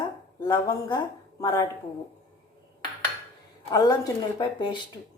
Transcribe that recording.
లవంగ, మరాఠీ పువ్వు, అల్లం చిన్నులపై పేస్టు.